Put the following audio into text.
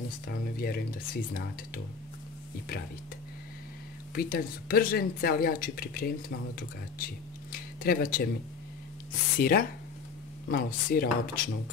Jednostavno vjerujem da svi znate to i pravite. U pitanju su prženice, ali ja ću ih pripremiti malo drugačije. Treba će mi sira, malo sira običnog.